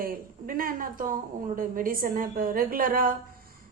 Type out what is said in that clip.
அப்படின்னா என்ன அர்த்தம்? உங்களுடைய மெடிசனை இப்போ ரெகுலராக.